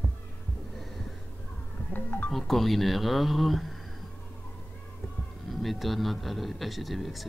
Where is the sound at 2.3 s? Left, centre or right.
Centre.